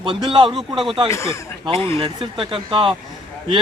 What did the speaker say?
ಬಂದಿಲ್ಲ ಅವ್ರಿಗೂ ಕೂಡ ಗೊತ್ತಾಗುತ್ತೆ. ನಾವು ನಡೆಸಿರ್ತಕ್ಕಂಥ.